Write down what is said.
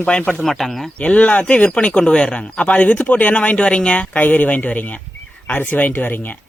பயன்படுத்த மாட்டாங்க, எல்லாத்தையும் விற்பனை கொண்டு போயிடுறாங்க. அப்போ அதை வித்து போட்டு என்ன வாங்கிட்டு வரீங்க? காய்கறி வாங்கிட்டு வரீங்க, அரிசி வாங்கிட்டு வரீங்க.